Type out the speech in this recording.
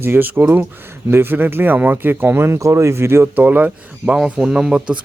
জিজ্ঞেস করো, ডেফিনেটলি আমাকে কমেন্ট করো এই ভিডিওর তলায়, বা আমার ফোন নাম্বার তো।